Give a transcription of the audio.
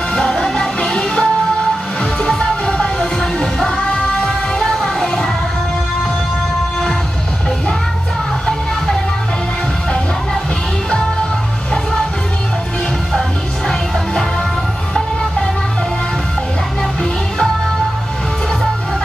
บอกแล้วนะปีโป้ ที่มาสร้างเรื่องไปว่ามันวุ่นวายแล้วมาเฮฮา ไปแล้วจ้าไปแล้วนะไปแล้วนะไปแล้วนะไปแล้วนะปีโป้ ถ้าที่ว่าไปที่นี่ไปที่นี่ตอนนี้ฉันไม่ต้องการไปแล้วนะไปแล้วนะไปแล้วนะไปแล้วนะปีโป้ ที่มาสร้างเรื่อง